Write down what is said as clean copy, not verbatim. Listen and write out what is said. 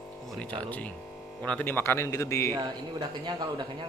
Oh, ini cacing. Oh, nanti dimakanin gitu di. Ya, ini udah kenyang, kalau udah kenyang.